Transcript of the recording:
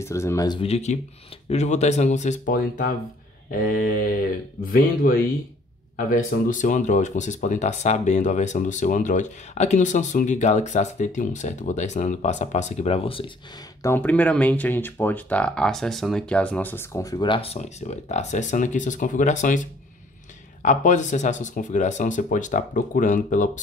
Trazendo mais um vídeo aqui. E hoje eu vou estar ensinando como vocês podem estar vendo aí a versão do seu Android, como vocês podem estar sabendo a versão do seu Android aqui no Samsung Galaxy A71, certo? Vou estar ensinando passo a passo aqui para vocês. Então, primeiramente, a gente pode estar acessando aqui as nossas configurações. Você vai estar acessando aqui suas configurações. Após acessar suas configurações, você pode estar procurando pela opção